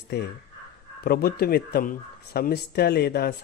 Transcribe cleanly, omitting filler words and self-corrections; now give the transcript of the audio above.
ప్రభుత్వ విత్తం సమిష్ట లేదా.